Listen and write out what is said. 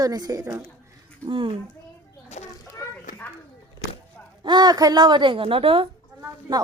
Ni se do. Khai lau ba deng no do. Na.